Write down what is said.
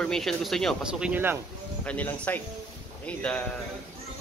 Information na gusto nyo, pasukin nyo lang ang kanilang site. Okay, the